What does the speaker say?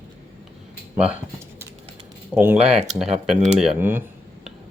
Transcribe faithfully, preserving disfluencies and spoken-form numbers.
มา องค์แรกนะครับเป็นเหรียญ